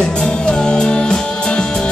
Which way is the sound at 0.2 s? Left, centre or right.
Centre.